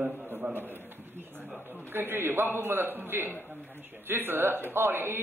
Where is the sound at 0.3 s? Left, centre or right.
Right.